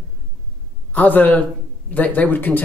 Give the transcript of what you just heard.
They would contain.